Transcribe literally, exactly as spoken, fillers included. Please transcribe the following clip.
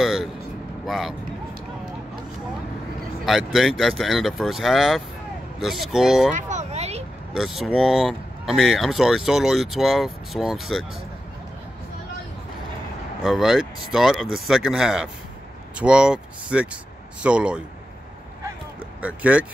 Wow. I think that's the end of the first half. The score, the Swarm, I mean, I'm sorry, So Loyal twelve, Swarm six. All right, start of the second half. twelve six, So Loyal. The kick.